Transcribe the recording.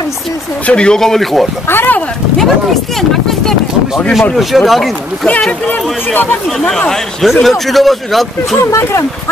შენ იეგოველი ხო არ ხარ? არა ვარ. მე ვარ ქრისტიანი, მართლმადიდებელი. გაგიმარჯვებს. შენ რა გინდა? მე არაფერი არ მშვიდობა მინდა, მამა. მე მშვიდობას რა ხო, მაგრამ.